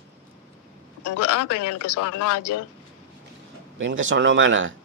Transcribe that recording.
Enggak ah, pengen ke sono aja. Pengen ke sono mana?